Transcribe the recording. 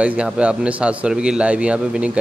यहाँ पे आपने 700 रुपये की लाइव यहाँ पे विनिंग।